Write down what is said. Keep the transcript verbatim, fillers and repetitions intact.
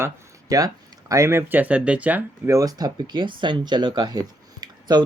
या I am एफच्या सध्याच्या व्यवस्थापकीय संचालक आहेत. चौथा.